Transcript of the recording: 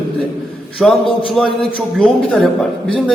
Şu anda okçuluğa yönelik çok yoğun bir talep var. Bizim de